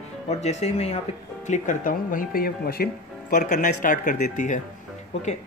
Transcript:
और जैसे ही मैं यहाँ पे क्लिक करता हूँ वहीं पे ये मशीन वर्क करना स्टार्ट कर देती है। ओके।